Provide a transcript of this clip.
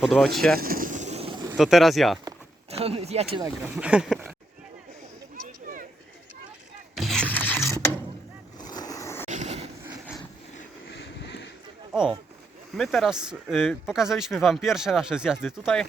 Podobało Ci się? To teraz ja. To ja cię nagram. O, my teraz pokazaliśmy Wam pierwsze nasze zjazdy tutaj.